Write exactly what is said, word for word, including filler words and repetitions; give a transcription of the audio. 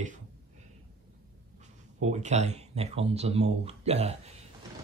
forty K Necrons and more uh,